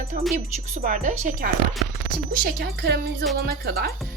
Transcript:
Tam 1,5 su bardağı şeker var. Şimdi bu şeker karamelize olana kadar.